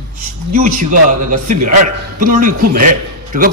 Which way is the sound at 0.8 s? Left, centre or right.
Right.